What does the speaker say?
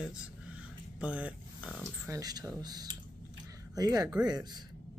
But French toast. Oh, you got grits.